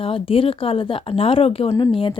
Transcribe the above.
ದೀರ್ಘಕಾಲದ ಅನಾರೋಗ್ಯವನ್ನು ನಿಯಂತ್ರಣ.